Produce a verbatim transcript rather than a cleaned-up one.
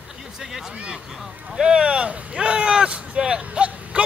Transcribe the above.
Kimse geçmeyecek yani. Yeah. Yes.